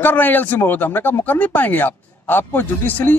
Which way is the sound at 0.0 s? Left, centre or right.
Left.